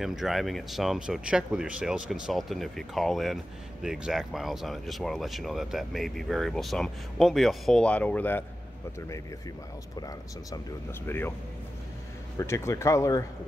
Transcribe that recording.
Him driving it some, so check with your sales consultant if you call in the exact miles on it. Just want to let you know that that may be variable some. Won't be a whole lot over that, but there may be a few miles put on it since I'm doing this video. Particular color,